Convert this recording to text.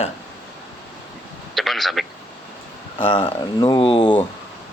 చెప్పండి స్వామి. నువ్వు.